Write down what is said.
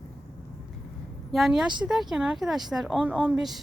Yani yaşlı derken arkadaşlar 10-11.